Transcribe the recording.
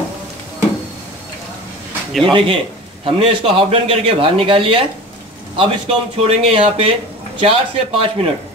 ये देखें, हमने इसको हाफ डन करके बाहर निकाल लिया है। अब इसको हम छोड़ेंगे यहाँ पे 4 से 5 मिनट।